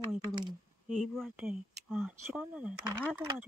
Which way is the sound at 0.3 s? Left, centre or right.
Centre.